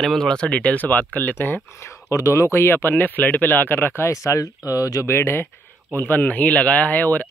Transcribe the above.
में थोड़ा सा डिटेल से बात कर लेते हैं। और दोनों को ही अपन ने फ्लड पे लगा कर रखा है। इस साल जो बेड है उन पर नहीं लगाया है और।